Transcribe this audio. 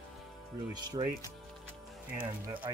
Really straight, and the